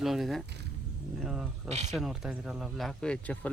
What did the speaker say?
ಇದೆ. ನೀವು ರಸ್ತೆ ನೋಡ್ತಾ ಇದ್ದೀರಲ್ಲ, ಬ್ಲ್ಯಾಕು HF.